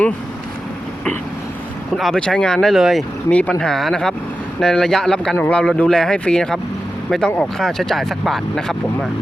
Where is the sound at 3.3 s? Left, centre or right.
Centre.